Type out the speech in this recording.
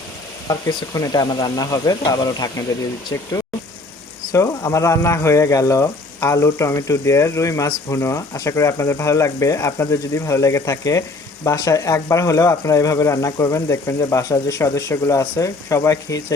আর কিছুক্ষণ এটা আমার রান্না হবে, তো আবারও ঢাকনা দিয়ে দিয়ে দিচ্ছি একটু। সো আমার রান্না হয়ে গেল আলু টমেটো দিয়ে রুই মাছ ভুনো। আশা করি আপনাদের ভালো লাগবে। আপনাদের যদি ভালো লেগে থাকে বাসায় একবার হলেও আপনারা এভাবে রান্না করবেন, দেখবেন যে বাসার যে সদস্যগুলো আছে সবাই খেয়ে।